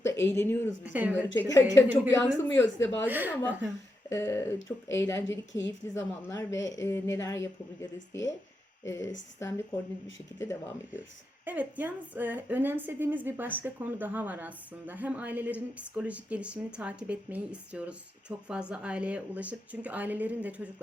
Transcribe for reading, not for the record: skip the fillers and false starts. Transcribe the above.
Da eğleniyoruz biz bunları Evet, çok çekerken. Çok eğleniyoruz. yansımıyor size bazen ama çok eğlenceli, keyifli zamanlar ve neler yapabiliriz diye sistemli, koordineli bir şekilde devam ediyoruz. Evet, yalnız önemsediğimiz bir başka konu daha var aslında. Hem ailelerin psikolojik gelişimini takip etmeyi istiyoruz. Çok fazla aileye ulaşıp, çünkü ailelerin de çocuklar